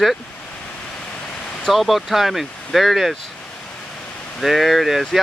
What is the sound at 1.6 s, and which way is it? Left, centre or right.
Speech, centre.